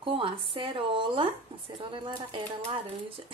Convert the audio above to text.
Com a acerola. A acerola ela era laranja.